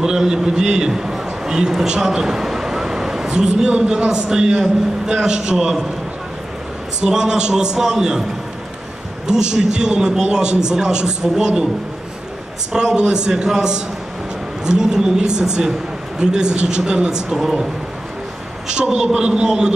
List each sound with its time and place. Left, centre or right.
0.0 s a man's voice: centre
1.1 s a sound: centre
3.3 s a man's voice: right
7.0 s a man's voice: centre
9.3 s a man's voice: right
12.7 s a man's voice: centre
17.4 s a man's voice: centre
18.8 s a man's voice: right